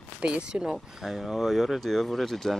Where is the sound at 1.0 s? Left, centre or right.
Centre.